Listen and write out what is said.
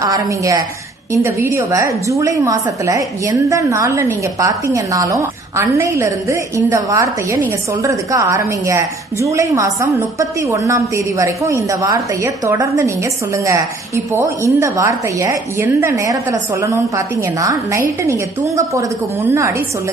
ஆரம்பிங்க. இந்த வீடியோவை ஜூலை மாசத்துல எந்த நாள்ல நீங்க பாத்தீங்கன்னாலும் அன்னையில இருந்து இந்த வார்த்தையை நீங்க சொல்றதுக்கு ஆரம்பிங்க. ஜூலை மாசம் 31ஆம் தேதி வரைக்கும் இந்த வார்த்தையை தொடர்ந்து நீங்க சொல்லுங்க. இப்போ இந்த வார்த்தைய எந்த நேரத்துல சொல்லணும்னு பாத்தீங்கன்னா, நைட்டு நீங்க தூங்க போறதுக்கு முன்னாடி சொல்லுங்க.